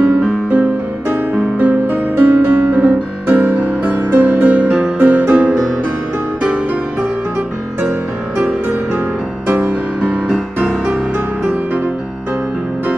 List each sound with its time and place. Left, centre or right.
0.0 s music: right
5.0 s music: right
9.5 s music: right
10.2 s music: centre